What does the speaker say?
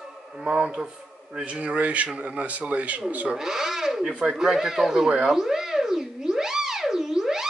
Amount of regeneration and oscillation. So if I crank it all the way up,